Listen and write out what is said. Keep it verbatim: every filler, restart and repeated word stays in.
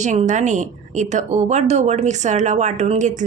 शेंगदाणे इथं ओबडधोबड मिक्सरला वाटून घेतले.